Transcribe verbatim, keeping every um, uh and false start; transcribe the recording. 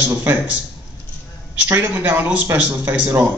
Effects. Straight up and down, no special effects at all.